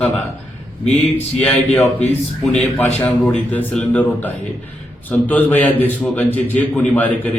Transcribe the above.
मी CID office Pune Pashan road इथं cylinder होत आहे. संतोष भैया देशमुखांचे जे कोणी मारेकरी.